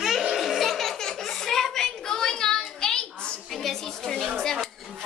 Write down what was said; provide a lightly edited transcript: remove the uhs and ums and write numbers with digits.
7 going on 8. I guess he's turning 7.